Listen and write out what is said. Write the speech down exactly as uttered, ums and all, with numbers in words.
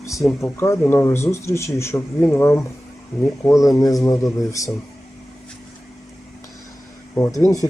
Всім пока, до нових зустрічей, щоб він вам ніколи не знадобився. От, він.